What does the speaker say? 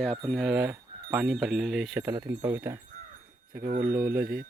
आपण पाणी भरलेलं आहे शेताला, तुम्ही पाहू शकता सगळं ओलं ओलं आहे.